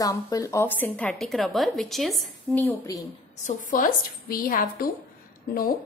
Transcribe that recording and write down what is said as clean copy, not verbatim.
Example of synthetic rubber, which is neoprene. So first we have to know